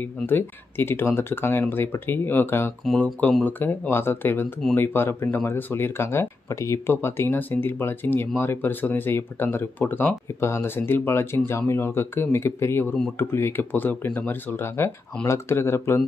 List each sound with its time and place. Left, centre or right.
0.0 s speech: left